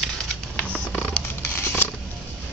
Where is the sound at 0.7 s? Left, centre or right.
Centre.